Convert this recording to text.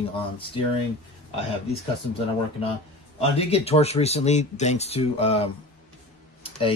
On steering. I have these customs that I'm working on. I did get torched recently thanks to a